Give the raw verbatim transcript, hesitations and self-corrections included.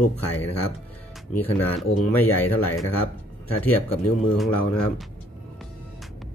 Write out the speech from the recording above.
รูปไข่นะครับ มีขนาดองค์ไม่ใหญ่เท่าไหร่นะครับ ถ้าเทียบกับนิ้วมือของเรานะครับ